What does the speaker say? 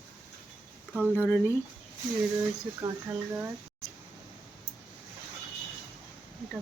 ফল ধরেনি। এ রয়েছে কাঁঠাল গাছ। এটা।